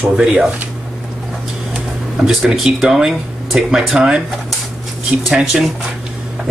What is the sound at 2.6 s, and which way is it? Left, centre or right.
Speech, centre.